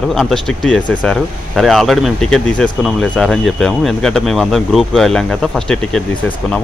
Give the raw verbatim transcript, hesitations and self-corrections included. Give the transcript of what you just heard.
అంత స్ట్రిక్ట్ చేసేసారు. సరే ఆల్రెడీ మేము టికెట్ తీసేసుకున్నాంలే సార్ అని చెప్పాము, ఎందుకంటే మేము అందరం గ్రూప్గా వెళ్ళాం కదా, ఫస్ట్ టికెట్ తీసేసుకున్నాము.